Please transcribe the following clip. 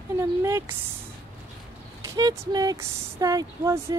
In a mix, kids mix that wasn't.